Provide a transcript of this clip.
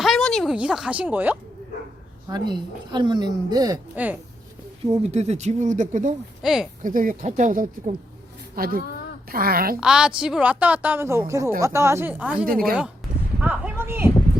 할머님 그럼 이사 가신 거예요? 아니, 할머니인데 네. 저 밑에서 집으로 됐거든. 네. 그래서 여기 같이 와서 조금 아주 다 아, 집을 왔다 갔다 하면서 계속 왔다 갔다 하시는 완전히 거예요? 아, 할머니.